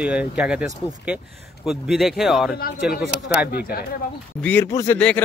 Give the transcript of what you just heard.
क्या कहते हैं स्पूफ के कुछ भी देखें और चैनल को सब्सक्राइब भी करें। वीरपुर से देख रहे।